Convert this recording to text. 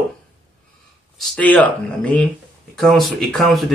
Stay up, you know what I mean? It comes with